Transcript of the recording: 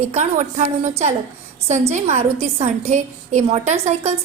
9198નો ચાલક સંજય મારુતિ સાંઠે એ મોટરસાયકલ.